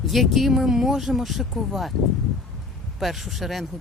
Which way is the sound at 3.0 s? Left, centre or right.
Centre.